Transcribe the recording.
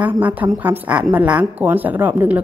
มาทำความสะอาดมาล้างก่อนสักรอบหนึ่งแล้ว